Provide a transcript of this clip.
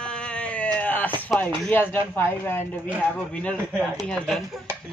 Yes, 5. He has done 5 and we have a winner. 20 has done.